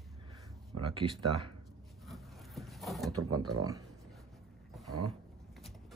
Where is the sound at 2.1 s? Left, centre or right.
Centre.